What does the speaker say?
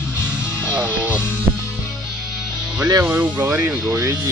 Хорош. В левый угол ринга уведи.